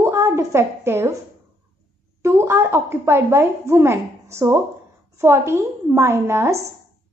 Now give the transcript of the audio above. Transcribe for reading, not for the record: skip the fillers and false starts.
Are defective, 2 are occupied by women. So 14 minus